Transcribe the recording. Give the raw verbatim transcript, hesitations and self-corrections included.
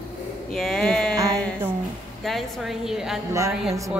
Yes. If I don't Guys, we're here at Marriott. Let his.